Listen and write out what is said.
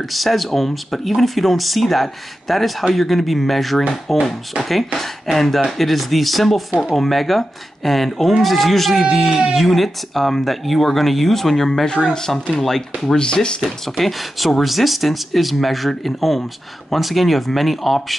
It says ohms, but even if you don't see that, that is how you're going to be measuring ohms, okay? And it is the symbol for omega, and ohms is usually the unit that you are going to use when you're measuring something like resistance, okay? So resistance is measured in ohms. Once again, you have many options.